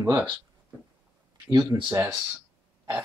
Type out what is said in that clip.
Works. Newton says F.